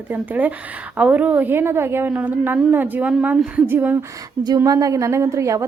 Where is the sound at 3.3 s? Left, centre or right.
Centre.